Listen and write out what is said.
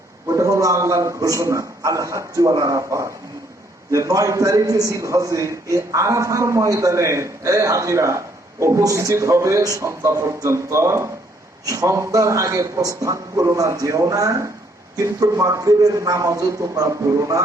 ওটা হলো আল্লাহর ঘোষণা, আল হাজ্জু আল আরাফাত, যে 9 তারিখে জিলহজে এই আরাফার ময়দানে হাজিরা উপস্থিত হবে সন্ধ্যা পর্যন্ত। সন্ধ্যার আগে প্রস্থান করো না, যেও না, কিন্তু মাগরিবের নামাজও তোমরা পড়ো না।